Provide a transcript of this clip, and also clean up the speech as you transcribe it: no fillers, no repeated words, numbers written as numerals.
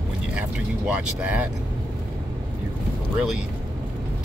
After you watch that, you really